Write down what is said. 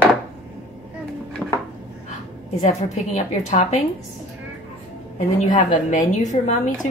Is that for picking up your toppings? And then you have a menu for mommy to